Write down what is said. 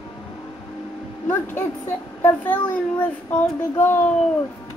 Look, it's the filling with all the gold.